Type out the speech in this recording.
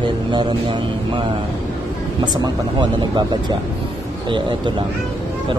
Meron niyang mga masamang panahon na nagbabadya. Kaya eto lang. Pero